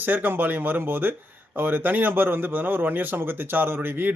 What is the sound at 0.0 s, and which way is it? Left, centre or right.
Speech, right.